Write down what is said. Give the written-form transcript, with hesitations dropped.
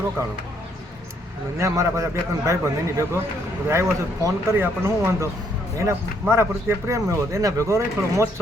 રોકાણો. અને ત્યાં મારા પાસે બે ત્રણ ભાઈબંધ, એની ભેગો બધો આવ્યો છે, ફોન કરી આપણને શું વાંધો, એને મારા પ્રત્યે પ્રેમ એવો હતો, એના ભેગો રહી થોડો મોજ.